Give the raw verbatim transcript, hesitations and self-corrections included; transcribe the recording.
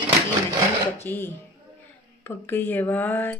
कि नहीं पकी? पक गई है भाई।